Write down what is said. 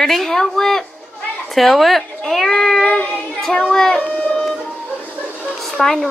Tail whip. Tail whip. Air tail whip. Spine.